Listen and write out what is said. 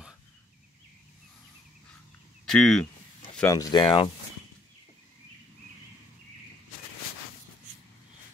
Two thumbs down.